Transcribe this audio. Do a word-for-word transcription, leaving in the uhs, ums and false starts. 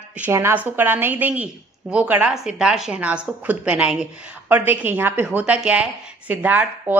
शहनाज को कड़ा नहीं देंगी, वो कड़ा सिद्धार्थ शहनाज को खुद पहनाएंगे। और देखिए यहाँ पे होता क्या है, सिद्धार्थ और।